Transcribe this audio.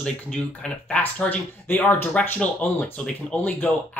So they can do kind of fast charging. They are directional only, so they can only go